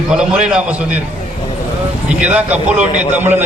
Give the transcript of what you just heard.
பல முறை நாம சொல்லியிருக்கோம். இங்கதான் கப்பலோட்டிய தமிழன்.